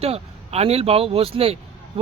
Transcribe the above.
Anil Bhau Bhosale.